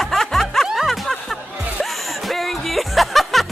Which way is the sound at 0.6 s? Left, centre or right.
Centre.